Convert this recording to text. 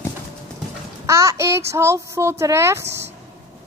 AX half volt rechts.